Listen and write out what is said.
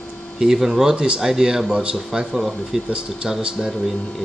He even wrote his idea about survival of the fittest to Charles Darwin.